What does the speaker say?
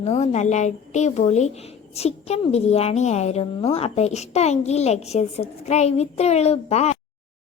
നല്ല അടിപൊളി ചിക്കൻ ബിരിയാണി ആയിരുന്നു. അപ്പോൾ ഇഷ്ടമെങ്കിൽ like, share, subscribe. ഇത്രയേ ഉള്ളൂ. ബൈ.